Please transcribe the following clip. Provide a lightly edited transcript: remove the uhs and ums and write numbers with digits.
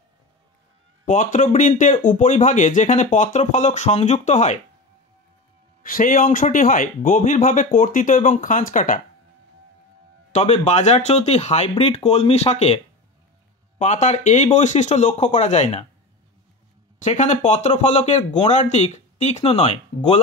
পত্রবৃন্তের উপরিভাগে যেখানে পত্রফলক সংযুক্ত হয় সেই অংশটি হয় গভীরভাবে কর্তিত এবং খাঁজ কাটা। তবে বাজার চলতি হাইব্রিড কলমি শাকের পাতার এই বৈশিষ্ট্য লক্ষ্য করা যায় না। সেখানে পত্রফলকের গোড়ার দিক তীক্ষ্ণ নয়, গোলা।